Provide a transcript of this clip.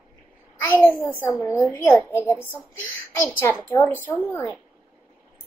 I listen some review.